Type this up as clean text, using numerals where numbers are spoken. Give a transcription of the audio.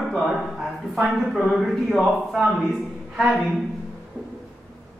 Part, I have to find the probability of families having